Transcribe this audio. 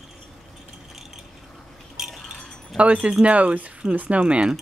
Oh, it's his nose from the snowman.